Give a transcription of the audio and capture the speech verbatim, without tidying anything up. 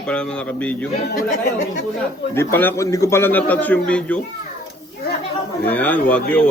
Pala na naka-video. Hindi pala, hindi ko pala na-touch yung video. Ayan, wagyu.